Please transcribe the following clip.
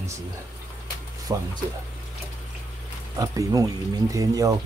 子放着。啊，比目鱼明天要。